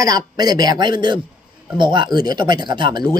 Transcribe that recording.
ดับไม่ได้แบกไว้เหมือนเดิมมันบอกว่าเดี๋ยวต้องไปแต่กับท่ามันรู้